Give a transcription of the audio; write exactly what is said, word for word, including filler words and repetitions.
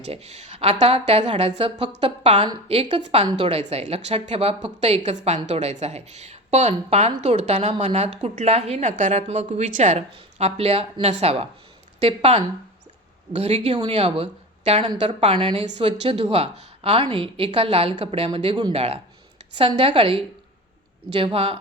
आता त्या झाडाचं फक्त पान, एकच पान तोडायचं आहे. लक्षात ठेवा, फक्त एकच पान तोडायचं आहे. पण पान तोडताना मनात कुठलाही नकारात्मक विचार आपल्या नसावा. ते पान घरी घेऊन यावं, त्यानंतर पाण्याने स्वच्छ धुवा आणि एका लाल कपड्यामध्ये गुंडाळा. संध्याकाळी जेव्हा